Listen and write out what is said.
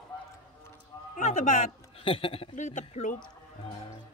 អស់តែបាត ឮតែភ្លុប។